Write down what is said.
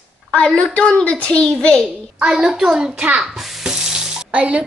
I looked on the TV. I looked on the tap. I looked.